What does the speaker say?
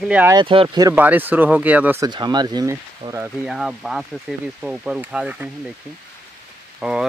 के लिए आए थे और फिर बारिश शुरू हो गया दोस्तों झमर झीमे। और अभी यहाँ बांस से भी इसको ऊपर उठा देते हैं देखिए। और।